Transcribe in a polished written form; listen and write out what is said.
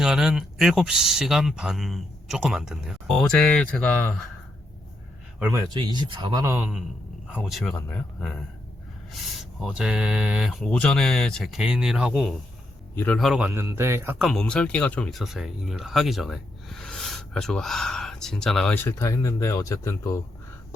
시간은 7시간 반 조금 안 됐네요. 어제 제가 얼마였죠? 24만원 하고 집에 갔나요? 네. 어제 오전에 제 개인 일하고 일을 하러 갔는데 약간 몸살기가 좀 있었어요. 일 하기 전에. 그래가지고 진짜 나가기 싫다 했는데 어쨌든 또.